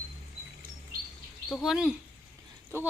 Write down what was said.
ทุกคน ทุก